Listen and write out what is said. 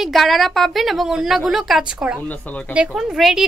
গারারা পাবেন এবং ওড়নাগুলো কাজ করা। দেখুন রেডি।